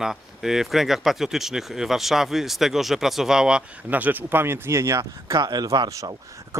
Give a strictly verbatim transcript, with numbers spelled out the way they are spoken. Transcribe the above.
W kręgach patriotycznych Warszawy z tego, że pracowała na rzecz upamiętnienia K L Warschau.